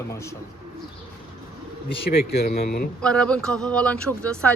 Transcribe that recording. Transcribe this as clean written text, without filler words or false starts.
Maşallah. Dişi bekliyorum ben bunu. Arap'ın kafa falan çok güzel. Sadece